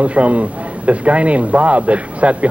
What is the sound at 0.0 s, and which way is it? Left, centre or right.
A man's voice, right.